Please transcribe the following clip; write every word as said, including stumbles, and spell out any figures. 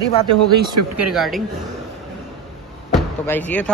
बातें हो गई स्विफ्ट के रिगार्डिंग। तो गाइस ये था।